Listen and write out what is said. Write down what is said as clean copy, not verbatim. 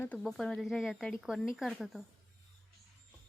તો બપોરમાં તો જરા જરા તડીકો નીકળતો હતો.